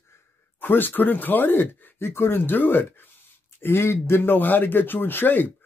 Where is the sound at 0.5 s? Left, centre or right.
Left.